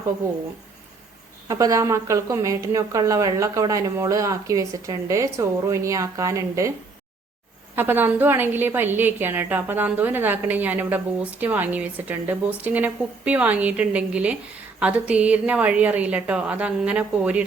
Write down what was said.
അപ്പോൾ പോവും. അപ്പോൾ അതാ മക്കൾക്കും ഏട്ടനൊക്കെ ഉള്ള വെള്ളമൊക്കെ ഇവിടെ അനുമോള് ആക്കി വെച്ചിട്ടുണ്ട്. ചോറും ഇനി ആക്കാനുണ്ട്. അപ്പോൾ നന്ദു ആണെങ്കിൽ പല്ല് വയ്ക്കുകയാണ് കേട്ടോ. അപ്പോൾ നന്ദുവിന് ഇതാക്കണേ ഞാനിവിടെ ബൂസ്റ്റ് വാങ്ങി വെച്ചിട്ടുണ്ട്. ബൂസ്റ്റ് ഇങ്ങനെ കുപ്പി വാങ്ങിയിട്ടുണ്ടെങ്കിൽ അത് തീരുന്ന വഴി അറിയില്ല കേട്ടോ. അതങ്ങനെ കോരി.